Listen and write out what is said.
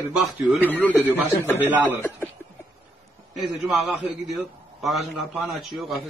Bir bak diyor, ölür mülür de diyor, başımıza bela alırız diyor. Neyse Cuma kalkıyor gidiyor. Bagajın kapağını açıyor. Kafes.